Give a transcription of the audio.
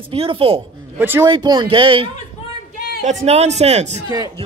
It's beautiful, but you ain't born gay. That's nonsense.